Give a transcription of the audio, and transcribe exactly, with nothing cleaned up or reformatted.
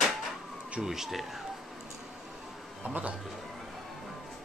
注意して。あ、また入ってる。